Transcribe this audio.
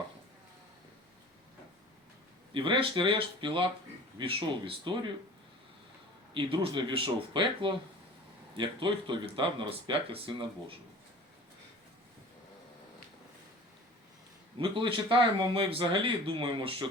І врешті-решт Пілат війшов в історію і дружно війшов в пекло, як той, хто віддав на розп'яття Сина Божого. Ми коли читаємо, ми взагалі думаємо, що